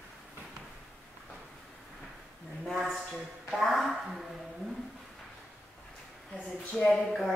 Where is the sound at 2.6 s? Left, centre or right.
Centre.